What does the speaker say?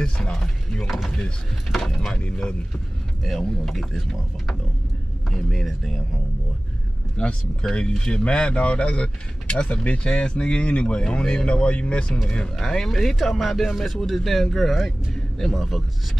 This? Nah, you don't need this. You might need nothing. Yeah, we gonna get this motherfucker though. Him and his damn homeboy. That's some crazy shit. Mad dog, that's a bitch ass nigga anyway. I don't even know why you messing with him. I ain't. He talking about damn messing with this damn girl. I ain't. Them motherfuckers is